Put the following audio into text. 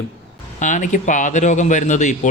ആനയ്ക്ക് പാദരോഗം വരുന്നത് ഇപ്പോൾ